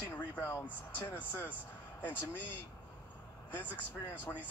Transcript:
Rebounds, 10 assists, and to me, his experience when he's